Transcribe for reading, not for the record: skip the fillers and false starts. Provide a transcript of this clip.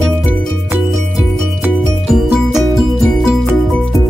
(no speech)